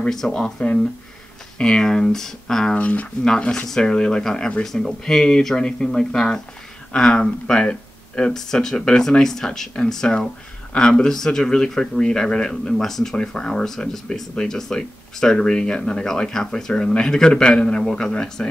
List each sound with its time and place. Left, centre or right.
0.1 s speech: centre
1.6 s speech: centre
2.7 s speech: left
3.3 s speech: centre